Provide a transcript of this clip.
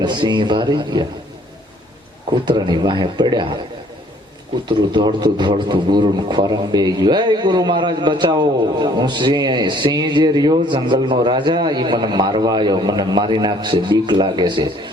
સિંહ ભારી ગયા, કૂતરાની વાહે પડ્યા. કૂતરું દોડતું દોડતું ગુરુનું ખોરામ બે ગયું. હે ગુરુ મહારાજ, બચાવો, હું સિંહ જે રહ્યો જંગલનો રાજા, એ મને મારવા આવ્યો, મને મારી નાખશે, બીક લાગે છે.